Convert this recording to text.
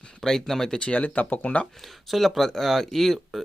ప్రయత్నం అయితే చేయాలి తప్పకుండా. సో ఇలా ఈ